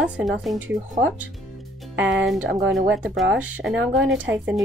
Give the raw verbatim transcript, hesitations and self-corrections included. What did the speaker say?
So nothing too hot. And I'm going to wet the brush, and now I'm going to take the new